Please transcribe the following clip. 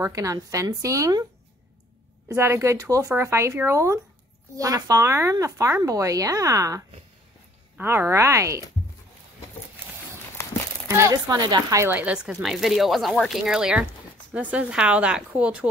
Working on fencing. Is that a good tool for a 5-year-old? Yeah. On a farm? A farm boy, yeah. All right. And I just wanted to highlight this because my video wasn't working earlier. This is how that cool tool